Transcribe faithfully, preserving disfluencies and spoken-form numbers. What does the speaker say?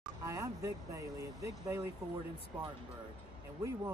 Hi, I'm Vic Bailey at Vic Bailey Ford in Spartanburg, and we want